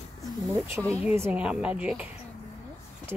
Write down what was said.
I'm literally using our magic.